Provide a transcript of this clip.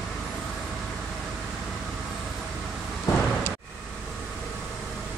(no speech)